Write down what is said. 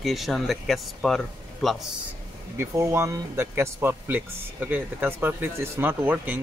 The Casper Plus. Before one, the Casperflix. Okay, the Casperflix is not working.